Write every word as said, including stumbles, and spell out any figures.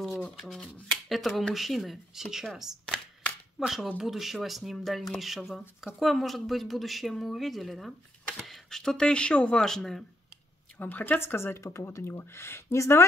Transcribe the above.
Этого мужчины сейчас, вашего будущего с ним, дальнейшего. Какое может быть будущее, мы увидели, да? Что-то еще важное вам хотят сказать по поводу него? Не сдавайте.